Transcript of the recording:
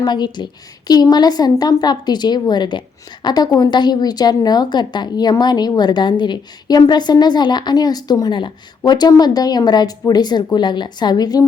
मागितले की मला संतान प्राप्तीचे वर द्या. आता कोणताही विचार न करता यमाने वरदान दिले. यम प्रसन्न झाला आणि अस्तू म्हणाला. वचनबद्ध यमराज पुढे सरकू लागला. सावित्री.